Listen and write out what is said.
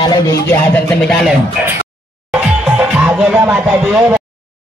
लो, दिल की हसरत मिटा लो। आगे लो माता दी।